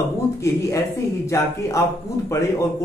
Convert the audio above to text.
सबूत के ही ऐसे ही जाके आप कूद पड़े और।